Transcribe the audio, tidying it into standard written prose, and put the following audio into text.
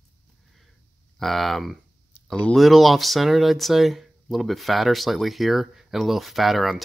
A little off-centered, I'd say. A little bit fatter slightly here, and a little fatter on